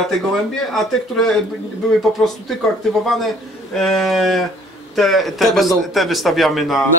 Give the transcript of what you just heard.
Te gołębie, a te, które były po prostu tylko aktywowane, te wystawiamy na.